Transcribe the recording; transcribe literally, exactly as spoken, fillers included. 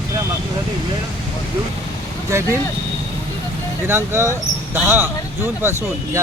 मागणीसाठी वेळ देऊ. जय भीम. दिनांक दहा जूनपासून या.